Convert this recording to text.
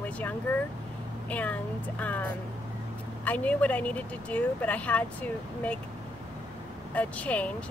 Was younger, and I knew what I needed to do, but I had to make a change.